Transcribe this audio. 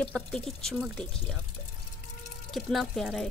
पत्ते की चमक देखिए आप, कितना प्यारा है।